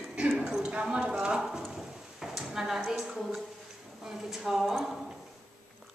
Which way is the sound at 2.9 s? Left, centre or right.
Centre.